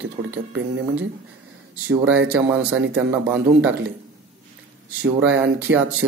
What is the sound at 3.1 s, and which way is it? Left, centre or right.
Speech, centre.